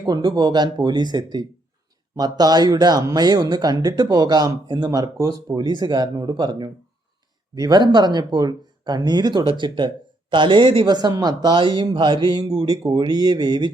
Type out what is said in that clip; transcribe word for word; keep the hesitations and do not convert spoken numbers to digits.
കൊണ്ടുപോകാൻ പോലീസ് എത്തി. മത്തായിയുടെ അമ്മയെ ഒന്ന് കണ്ടിട്ട് പോകാം എന്ന് മർക്കോസ് പോലീസുകാരനോട് പറഞ്ഞു. വിവരം പറഞ്ഞപ്പോൾ കണ്ണീര് തുടച്ചിട്ട് തലേ ദിവസം മത്തായിയും ഭാര്യയും കൂടി കോഴിയെ വേവിച്ചു.